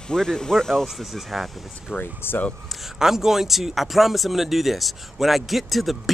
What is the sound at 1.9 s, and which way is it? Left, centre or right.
Speech, left.